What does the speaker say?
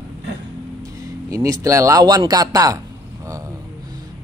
Ini istilah lawan kata.